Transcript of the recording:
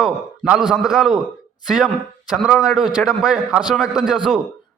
4 సంతకాలు సీఎం చంద్రబాబు నాయుడు చేయడంపై హర్షం వ్యక్తం చేస్తూ.